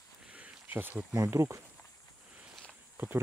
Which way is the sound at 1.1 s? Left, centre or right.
Right.